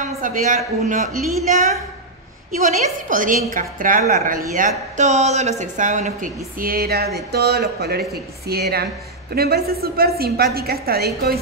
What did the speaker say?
Vamos a pegar uno lila. Y bueno, y así podría encastrar la realidad todos los hexágonos que quisiera, de todos los colores que quisieran. Pero me parece súper simpática esta deco y